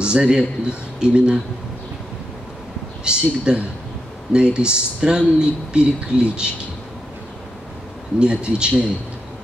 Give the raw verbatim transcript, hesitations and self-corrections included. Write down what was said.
Заветных имена. Всегда на этой странной перекличке не отвечает.